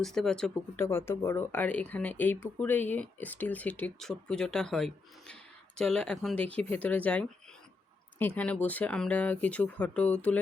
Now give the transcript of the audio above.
বুঝতে পারছো পুকুরটা কত বড়। আর এখানে এই পুকুরেই স্টিল সিটির ছট পুজোটা হয়। চলো এখন দেখি ভেতরে যাই। এখানে বসে আমরা কিছু ফটো তুলে।